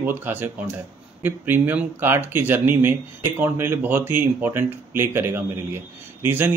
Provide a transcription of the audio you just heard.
बहुत खास अकाउंट है। कि प्रीमियम कार्ड की जर्नी में ये अकाउंट मेरे लिए बहुत ही इंपॉर्टेंट प्ले करेगा मेरे लिए। रीज़न।